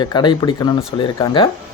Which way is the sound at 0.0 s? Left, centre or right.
Centre.